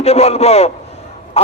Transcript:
বলবো।